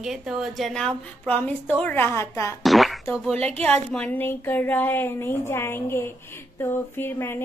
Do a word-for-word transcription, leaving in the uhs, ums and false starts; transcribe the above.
तो जनाब प्रॉमिस तोड़ रहा था, तो बोला कि आज मन नहीं कर रहा है, नहीं जाएंगे। तो फिर मैंने।